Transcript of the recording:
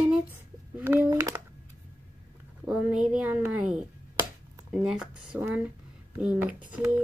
Minutes? Really? Well, maybe on my next one, Mini Mixie.